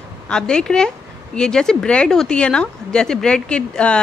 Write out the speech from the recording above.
आप देख रहे हैं ये जैसे ब्रेड होती है ना, जैसे ब्रेड के